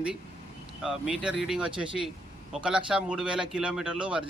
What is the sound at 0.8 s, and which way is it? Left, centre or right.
Speech, centre.